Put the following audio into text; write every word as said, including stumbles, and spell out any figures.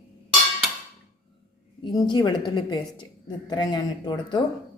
ഇഞ്ചി വെളുത്തുള്ളി പേസ്റ്റ് ഇത് ഇത്രയും ഞാൻ ഇട്ട് കൊടുത്തു.